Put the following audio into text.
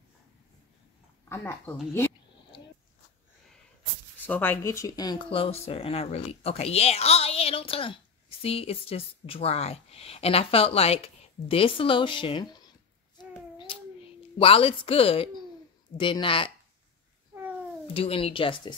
I'm not pulling you. So if I get you in closer and I really, okay, yeah, oh yeah, don't turn. See, it's just dry. And I felt like this lotion, while it's good, did not do any justice.